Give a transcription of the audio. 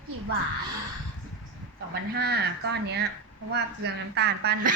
กี่บาท 2,500ก้อนเนี้ย เพราะว่าเปลืองน้ำตาลปั้นมา